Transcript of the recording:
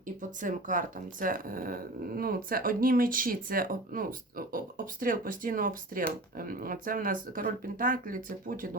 І по цим картам це, ну, це одні мечі, це ну, обстріл, постійно обстріл. Це в нас король Пентаклі, це Путін.